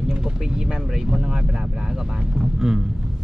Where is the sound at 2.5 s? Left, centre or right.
Centre.